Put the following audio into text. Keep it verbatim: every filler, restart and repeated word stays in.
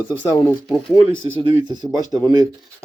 Це все воно в прополісі. Ось дивіться, ось бачите, вони.